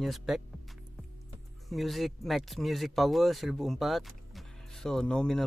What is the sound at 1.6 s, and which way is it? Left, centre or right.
Speech, centre.